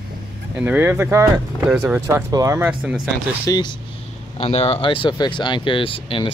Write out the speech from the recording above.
In the rear of the car, there's a retractable armrest in the center seat, and there are ISOFIX anchors in the